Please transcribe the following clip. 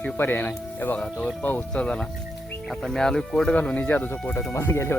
पर्याय नाही. हे बघा, आता वर पाऊस चालू झाला. आता मी आलोय कोट घालून, हे जादूचा कोट आहे, तुम्हाला गेल्या.